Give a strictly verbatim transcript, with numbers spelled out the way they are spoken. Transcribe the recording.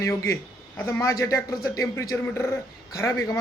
योग्य आहे. आता माझ्या ट्रॅक्टरचं टेम्परेचर मीटर खराब आहे का?